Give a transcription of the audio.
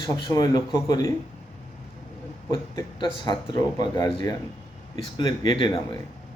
সবসময় লক্ষ্য করি প্রত্যেকটা ছাত্র বা গার্জিয়ান স্কুলের গেটে নামে।